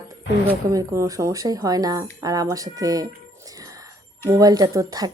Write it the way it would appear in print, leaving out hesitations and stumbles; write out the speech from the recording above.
কোনো রকমের কোনো সমস্যাই হয় না। আর আমার সাথে মোবাইলটা তো থাকে।